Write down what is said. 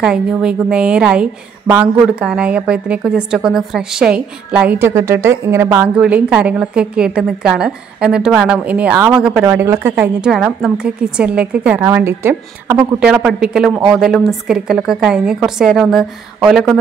കഴിഞ്ഞു, വൈകുന്നേരമായി, ബാങ്ക് കൊടുക്കാനായി. അപ്പോൾ ഇതിനൊക്കെ ജസ്റ്റൊക്കെ ഒന്ന് ഫ്രഷായി ലൈറ്റൊക്കെ ഇട്ടിട്ട് ഇങ്ങനെ ബാങ്ക് വിളിയും കാര്യങ്ങളൊക്കെ കേട്ട് നിൽക്കുകയാണ്. എന്നിട്ട് വേണം ഇനി ആ വക പരിപാടികളൊക്കെ കഴിഞ്ഞിട്ട് വേണം നമുക്ക് കിച്ചണിലേക്ക് കയറാൻ വേണ്ടിയിട്ട്. അപ്പോൾ കുട്ടികളെ പഠിപ്പിക്കലും ഓതലും നിസ്കരിക്കലൊക്കെ കഴിഞ്ഞ് കുറച്ച് നേരം ഒന്ന് ഓലൊക്കെ ഒന്ന്